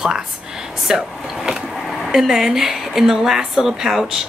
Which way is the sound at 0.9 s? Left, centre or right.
Centre.